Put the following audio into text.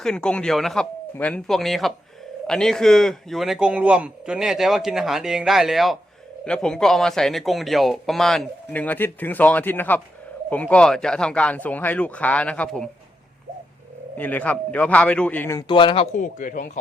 ขึ้นกรงเดียวนะครับ เหมือนพวกนี้ครับ อันนี้คืออยู่ในกรงรวม จนแน่ใจว่ากินอาหารเองได้แล้ว แล้วผมก็เอามาใส่ในกรงเดียวประมาณ 1 อาทิตย์ถึง 2 อาทิตย์นะครับ ผมก็จะทำการส่งให้ลูกค้านะครับผม นี่เลยครับ เดี๋ยวพาไปดูอีกหนึ่งตัวนะครับ คู่เกิดของเขา